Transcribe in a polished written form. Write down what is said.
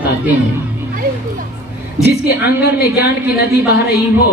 बताते हैं। जिसके आंगन में ज्ञान की नदी बह रही हो।